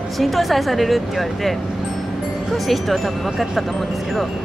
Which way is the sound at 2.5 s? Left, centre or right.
Centre.